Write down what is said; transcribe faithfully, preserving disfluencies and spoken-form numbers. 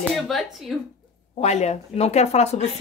Ativo, ativo. Olha, não quero falar sobre o